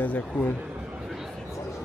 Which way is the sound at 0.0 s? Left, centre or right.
Left.